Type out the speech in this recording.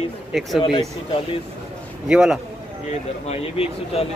120। 140। ये वाला? ये इधर, हाँ ये भी 140।